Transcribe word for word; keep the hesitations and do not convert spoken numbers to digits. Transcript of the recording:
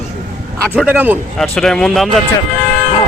আটশো টাকা মন। আটশো টাকা মন দাম যাচ্ছে।